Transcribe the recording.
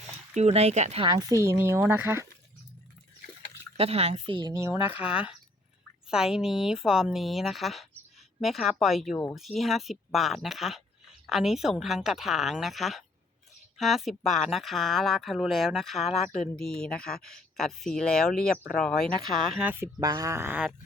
อยู่ในกระถาง4 นิ้วนะคะ กระถาง4 นิ้วนะคะ ไซส์นี้ฟอร์มนี้นะคะ แม่ค้าปล่อยอยู่ที่50 บาทนะคะ อันนี้ส่งทั้งกระถางนะคะ50 บาทนะคะ รากทะลุแล้วนะคะ รากเดินดีนะคะ กัดสีแล้วเรียบร้อยนะคะ50 บาท